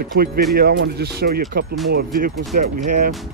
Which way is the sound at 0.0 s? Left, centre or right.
Right.